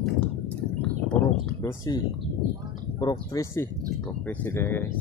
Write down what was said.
Purok Dosi. Purok Trisi. Purok Trisi there, guys.